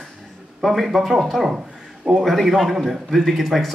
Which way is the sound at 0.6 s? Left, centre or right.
Centre.